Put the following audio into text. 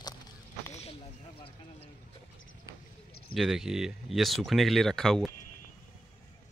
ये देखिए, ये सूखने के लिए रखा हुआ।